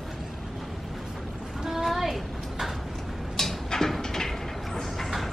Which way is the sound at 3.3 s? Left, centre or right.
Centre.